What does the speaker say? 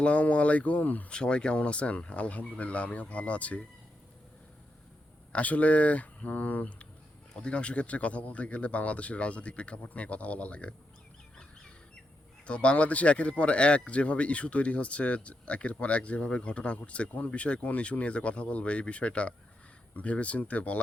আসসালামু আলাইকুম, সবাই কেমন আছেন? আলহামদুলিল্লাহ, আমিও ভালো আছি। আসলে অধিকাংশ ক্ষেত্রে কথা বলতে গেলে বাংলাদেশের রাজনৈতিক প্রেক্ষাপট নিয়ে কথা বলা লাগে। তো বাংলাদেশে একের পর এক যেভাবে ইস্যু তৈরি হচ্ছে, একের পর এক যেভাবে ঘটনা ঘটছে, কোন বিষয়ে কোন ইস্যু নিয়ে যে কথা বলবে এই বিষয়টা ভেবেচিন্তে বলা।